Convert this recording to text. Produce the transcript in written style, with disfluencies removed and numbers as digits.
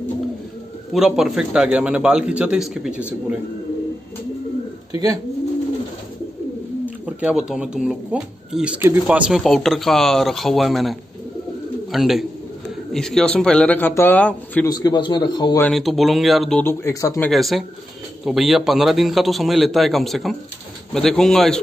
पूरा परफेक्ट आ गया। मैंने बाल खींचा था इसके पीछे से पूरे, ठीक है। और क्या बताऊँ मैं तुम लोग को, इसके भी पास में पाउडर का रखा हुआ है मैंने अंडे, इसके पास में पहले रखा था, फिर उसके पास में रखा हुआ है। नहीं तो बोलोगे यार दो दो एक साथ में कैसे, तो भैया 15 दिन का तो समय लेता है कम से कम। मैं देखूंगा।